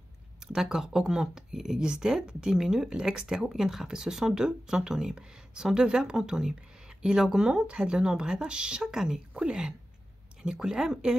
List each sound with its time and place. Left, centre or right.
0.5 s speech: centre